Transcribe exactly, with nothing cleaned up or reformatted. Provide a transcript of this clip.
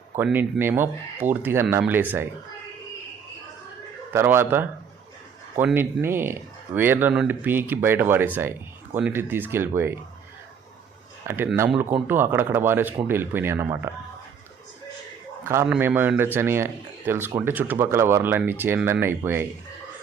కొన్నింటినేమో పూర్తిగా నమిలేశాయి. తర్వాత కొన్నింటిని వేర్ల నుండి పీకి బయట పడేశాయి, కొన్నింటిని తీసుకెళ్ళిపోయాయి. అంటే నములుకుంటూ అక్కడక్కడ పారేసుకుంటూ వెళ్ళిపోయినాయి అన్నమాట. కారణం ఏమై ఉండొచ్చని తెలుసుకుంటే చుట్టుపక్కల వరలన్నీ చేనులన్నీ అయిపోయాయి.